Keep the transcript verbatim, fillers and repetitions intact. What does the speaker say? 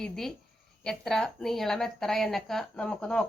വീതി എത്ര, നീളം എത്ര എന്നൊക്കെ നമുക്ക് നോക്കാം.